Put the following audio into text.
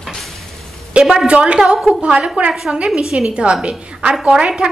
এবার জলটাও খুব ভালো করে একসঙ্গে মিশিয়ে নিতে হবে। আর কড়াই।